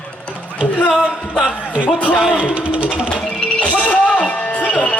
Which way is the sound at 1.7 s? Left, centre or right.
Right.